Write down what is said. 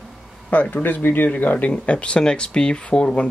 Hi, today's video regarding Epson XP-415.